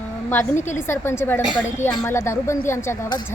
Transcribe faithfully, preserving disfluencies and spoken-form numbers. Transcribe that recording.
मागणी केली सरपंच मॅडमकडे की आम्हाला दारूबंदी आमच्या गावात.